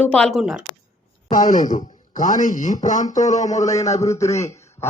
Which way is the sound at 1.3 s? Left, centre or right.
Left.